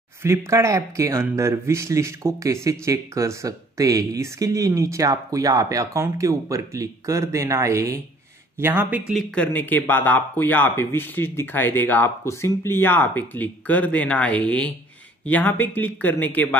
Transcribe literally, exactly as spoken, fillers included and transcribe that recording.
Flipkart app के अंदर wish list को कैसे चेक कर सकते हैं, इसके लिए नीचे आपको यहाँ पे अकाउंट के ऊपर क्लिक कर देना है। यहाँ पे क्लिक करने के बाद आपको यहाँ पे विश लिस्ट दिखाई देगा, आपको सिंपली यहाँ पे क्लिक कर देना है। यहाँ पे क्लिक करने के बाद।